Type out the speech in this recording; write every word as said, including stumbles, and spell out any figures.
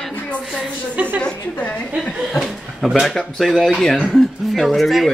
Feel the same as I did yesterday. Now back up and say that again, or whatever you